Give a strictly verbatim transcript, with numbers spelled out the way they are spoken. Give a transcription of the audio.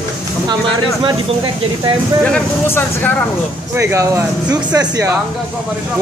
Sama Risma dibengkek jadi tempe. Dia kan kurusan sekarang loh. Weh gawat. Sukses ya. Bangga gua sama Risma.